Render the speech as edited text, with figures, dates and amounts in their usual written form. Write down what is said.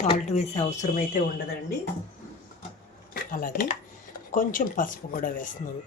Salt వేసే అవసరం అయితే ఉండదండి. అలాగే కొంచెం పసుపు కూడా వేస్తున్నాను.